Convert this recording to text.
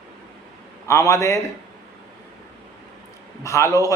আমাদের ভালো।